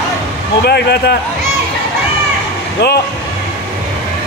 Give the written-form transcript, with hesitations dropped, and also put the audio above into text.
Moberg, Zlatan. Go.